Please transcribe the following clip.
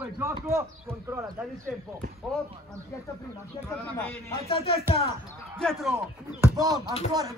Gioco, controlla, dai il tempo. Oh, ampiezza prima, ampiezza prima. Alza la testa, dietro, bom, ancora.